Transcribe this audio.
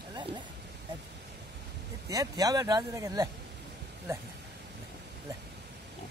ले, ले। ते थिया बैठा जरा के ले, ले, ले, ले।